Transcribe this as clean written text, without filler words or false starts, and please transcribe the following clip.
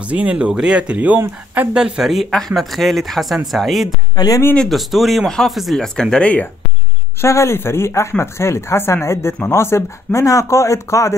اللي أجريت اليوم، أدى الفريق أحمد خالد حسن سعيد اليمين الدستوري محافظ الإسكندرية. شغل الفريق أحمد خالد حسن عدة مناصب، منها قائد قاعدة.